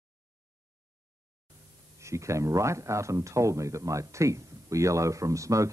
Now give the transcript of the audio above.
She came right out and told me that my teeth were yellow from smoking.